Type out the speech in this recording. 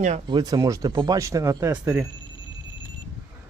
Ви це можете побачити на тестері.